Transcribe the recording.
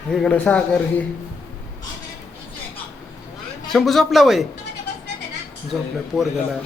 इकडं सागर ही. शंभू झोपला वय? झोपलं पोरगला.